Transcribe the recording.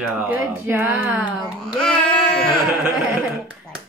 Good job. Yeah.